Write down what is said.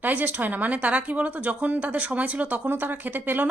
Digest হয় না। মানে তারা কি বলতো, যখন তাদের সময় ছিল তখনও তারা খেতে পেলো না।